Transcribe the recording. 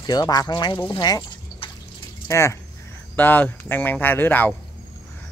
Chữa 3 tháng mấy 4 tháng ha. Tơ đang mang thai lứa đầu.